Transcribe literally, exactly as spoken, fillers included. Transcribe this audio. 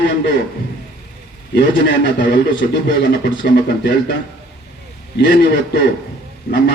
ಒಂದು ಯೋಜನೆಯನ್ನ ತಾವೆಲ್ಲರೂ ಸದುಪಯೋಗನ ಪಡಿಸ್ಕೊಬೇಕಂತ ಹೇಳ್ತಾ, ಏನಿವತ್ತು ನಮ್ಮ.